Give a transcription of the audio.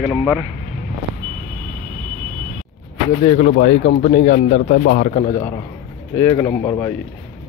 एक नंबर। ये देख लो भाई कंपनी के अंदर था बाहर का नज़ारा, एक नंबर भाई।